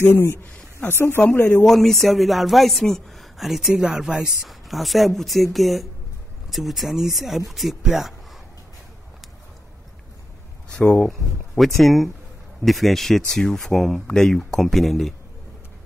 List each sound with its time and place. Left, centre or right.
0.0 s speech: left
1.6 s speech: centre
10.7 s a sound: centre
11.0 s speech: centre